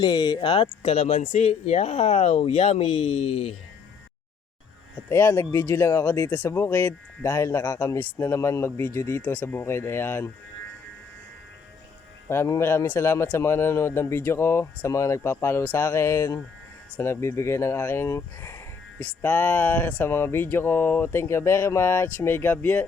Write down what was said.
At kalamansi. Yow! Yummy! At ayan, nag-video lang ako dito sa bukid dahil nakakamiss na naman mag-video dito sa bukid. Ayan. Maraming maraming salamat sa mga nanonood ng video ko, sa mga nagpa-follow sa akin, sa nagbibigay ng aking star sa mga video ko. Thank you very much. May God.